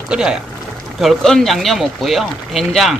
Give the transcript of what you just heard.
끓여요. 별건 양념 없고요. 된장,